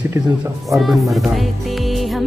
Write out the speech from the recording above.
Citizens of urban Mardan.